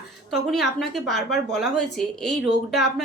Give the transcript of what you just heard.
তখনই আপনাকে বারবার বলা হয়েছে এই রোগটা আপনার।